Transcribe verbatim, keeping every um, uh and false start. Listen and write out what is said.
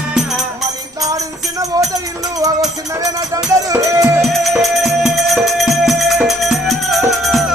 మరి ఇంట్లో ఆడి చిన్న పోతే ఇల్లు అగో చిన్నవేనా దండరు.